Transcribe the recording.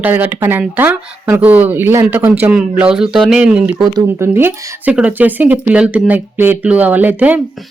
కాబట్టి పని అంతా మనకు ఇల్లు అంతా కొంచెం బ్లౌజులతోనే నిండిపోతూ ఉంటుంది. సో ఇక్కడ వచ్చేసి ఇంకా పిల్లలు తిన్న ప్లేట్లు అవన్నీ అయితే.